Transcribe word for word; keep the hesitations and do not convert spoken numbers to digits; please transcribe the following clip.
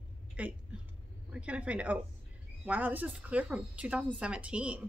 I, why can't I find it? Oh, wow, this is clear from two thousand seventeen.